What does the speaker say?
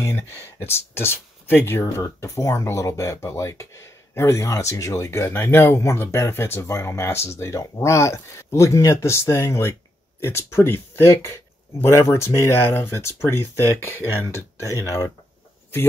It's disfigured or deformed a little bit, but like everything on it seems really good. And I know one of the benefits of vinyl masks is they don't rot. Looking at this thing, like, it's pretty thick. Whatever it's made out of, it's pretty thick, and you know, it